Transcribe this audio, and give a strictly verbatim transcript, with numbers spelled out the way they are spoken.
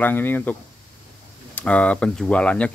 Ini untuk uh, penjualannya.